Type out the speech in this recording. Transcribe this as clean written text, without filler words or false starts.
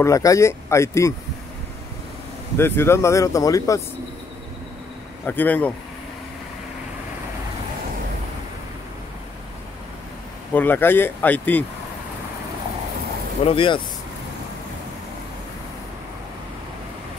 Por la calle Haití de Ciudad Madero, Tamaulipas. Aquí vengo. Por la calle Haití. Buenos días.